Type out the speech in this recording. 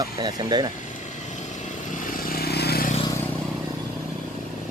Cả nhà xem đế nè.